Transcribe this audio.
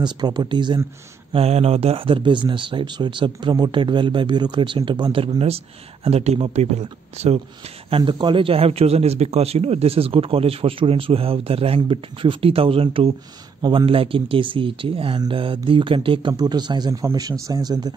Properties and the other business, right? So it's promoted well by bureaucrats, entrepreneurs, and the team of people. So, and the college I have chosen is because this is good college for students who have the rank between 50,000 to 1 lakh in KCET, and you can take computer science, information science, and the